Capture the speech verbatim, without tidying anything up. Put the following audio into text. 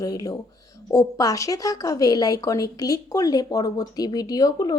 রইল ও পাশে থাকা বেল আইকনে ক্লিক করলে পরবর্তী ভিডিওগুলো।